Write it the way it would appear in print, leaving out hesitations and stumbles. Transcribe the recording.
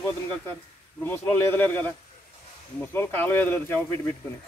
పోతుంది కదా సార్. ఇప్పుడు ముసలోళ్ళు ఏదలేరు కదా, ముసలోళ్ళు కాలువ ఏదలేరు శవపేట పెట్టుకుని.